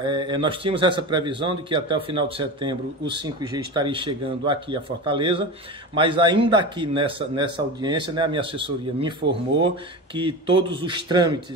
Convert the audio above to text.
Nós tínhamos essa previsão de que até o final de setembro o 5G estaria chegando aqui a Fortaleza, mas ainda aqui nessa audiência, né, a minha assessoria me informou que todos os trâmites